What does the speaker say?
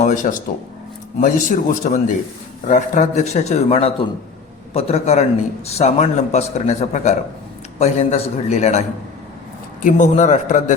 समावेश असतो. मजेशीर गोष्ट म्हणजे राष्ट्राध्यक्षाच्या विमानातून पत्रकारांनी सामान लंपास करण्याचा प्रकार पहिल्यांदाच घडलेला नाही. किंबहुना राष्ट्राध्यक्ष.